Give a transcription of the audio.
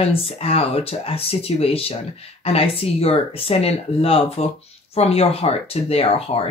Out a situation, and I see you're sending love from your heart to their heart.